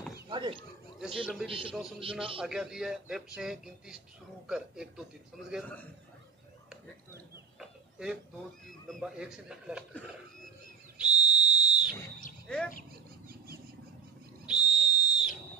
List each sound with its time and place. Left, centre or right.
0.3 s speech: right
0.9 s speech: centre
1.5 s speech: right
2.4 s a man's voice: centre
7.5 s a sound: centre
8.8 s speech: centre
11.0 s whistle: centre
12.4 s speech: centre
14.4 s whistle: centre